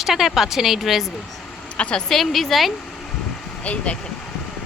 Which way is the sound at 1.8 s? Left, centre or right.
Left.